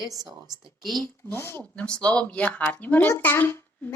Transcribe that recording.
Ось такий. Ну, одним словом, є гарні варенички.